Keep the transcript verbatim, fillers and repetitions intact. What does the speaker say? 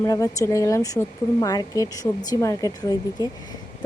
আমরা আবার চলে গেলাম সোদপুর মার্কেট, সবজি মার্কেটের ওইদিকে।